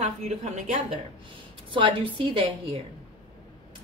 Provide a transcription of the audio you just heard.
Time for you to come together. So I do see that here.